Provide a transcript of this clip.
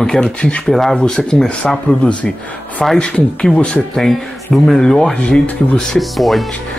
Eu quero te inspirar a você começar a produzir. Faz com o que você tem, do melhor jeito que você pode.